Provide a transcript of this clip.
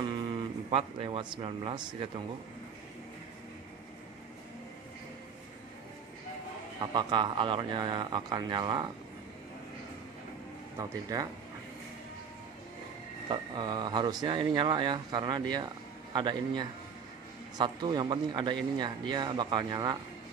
4 lewat 19, kita tunggu apakah alarmnya akan nyala atau tidak. Harusnya ini nyala ya, karena dia ada ininya. Satu yang penting ada ininya, dia bakal nyala.